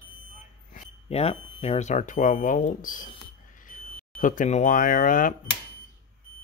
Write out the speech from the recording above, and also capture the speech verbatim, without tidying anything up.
Yep, there's our twelve volts. Hooking the wire up.